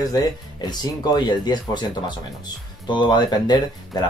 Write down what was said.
De el 5 y el 10% más o menos. Todo va a depender de la